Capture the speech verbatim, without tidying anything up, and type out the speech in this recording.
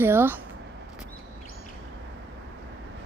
세요.